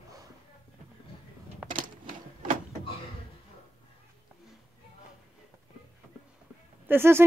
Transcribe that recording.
This isn't